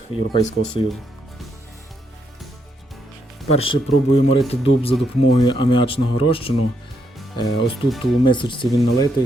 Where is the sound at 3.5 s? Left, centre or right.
Centre.